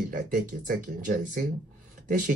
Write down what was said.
lawv tej kev txawj kev ntse xwb. Tab sis